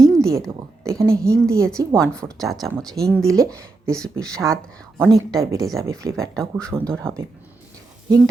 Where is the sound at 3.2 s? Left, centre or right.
Centre.